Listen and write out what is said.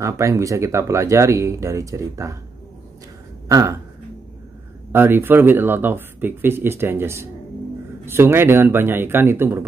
Apa yang bisa kita pelajari dari cerita? A. A river with a lot of big fish is dangerous. Sungai dengan banyak ikan itu berbahaya.